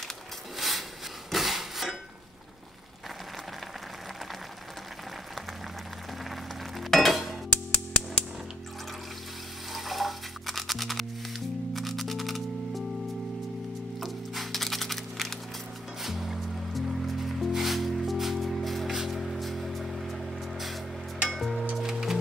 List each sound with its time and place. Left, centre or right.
0.6 s a sound: centre
1.3 s rub: centre
6.8 s a sound: centre
7.7 s music: left
9.7 s music: centre
13.9 s music: centre